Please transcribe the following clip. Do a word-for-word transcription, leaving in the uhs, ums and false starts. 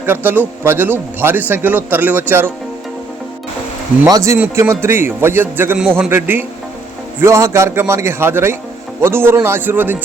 కార్యకర్తలు, ప్రజలు భారీ సంఖ్యలో తరలివచ్చారు. మాజీ ముఖ్యమంత్రి వైఎస్ జగన్మోహన్ రెడ్డి వివాహ కార్యక్రమానికి హాజరై వధూవరులను ఆశీర్వదించారు.